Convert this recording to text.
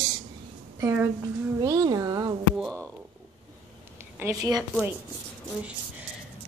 Peregrina, whoa. And if you have, wait.